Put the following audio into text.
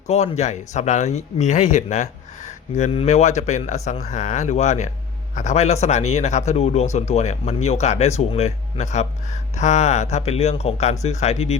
ก้อนใหญ่สัปดาห์นี้มีให้เห็นนะ เงินไม่ว่าจะเป็นอสังหาหรือว่าเนี่ยถ้าไปลักษณะนี้นะครับ ถ้าดูดวงส่วนตัวเนี่ยมันมีโอกาสได้สูงเลยนะครับ ถ้าเป็นเรื่องของการซื้อขายที่ดิน